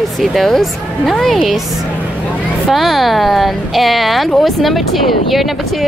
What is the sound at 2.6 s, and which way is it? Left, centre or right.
Speech, centre.